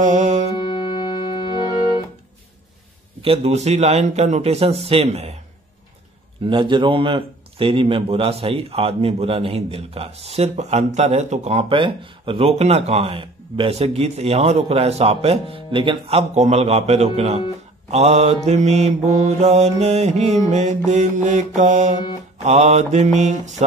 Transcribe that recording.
क्या दूसरी लाइन का नोटेशन सेम है, नजरों में तेरी मैं बुरा सही, आदमी बुरा नहीं दिल का। सिर्फ अंतर है तो कहां पे रोकना कहां है। वैसे गीत यहां रुक रहा है सा पे, लेकिन अब कोमल गा पे रोकना। आदमी बुरा नहीं मैं दिल का, आदमी।